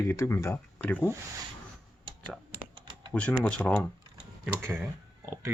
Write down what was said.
뜹니다. 그리고 자, 보시는 것처럼 이렇게.